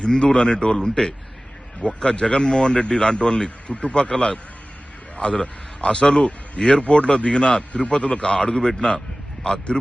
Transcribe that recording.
హిందువులు అనేటోళ్ళు ఉంటే ఒక్క జగన్మోహన్ రెడ్డి లాంటి వాళ్ళని చుట్టుపక్కల అసలు ఎయిర్పోర్ట్లో దిగినా, తిరుపతిలో అడుగుపెట్టినా ఆ.